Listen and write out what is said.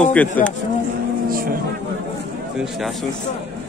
Bo'lib ketdi. Tinch, yaxshimisiz?